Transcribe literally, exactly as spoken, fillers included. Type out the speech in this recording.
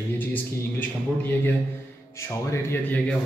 ये जी इसकी English cupboard दिया गया है, शावर एरिया दिया गया।